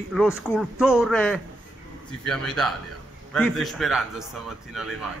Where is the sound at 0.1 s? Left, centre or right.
Centre.